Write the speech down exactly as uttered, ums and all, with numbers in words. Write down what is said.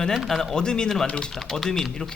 나는 admin으로 만들고 싶다. admin 이렇게.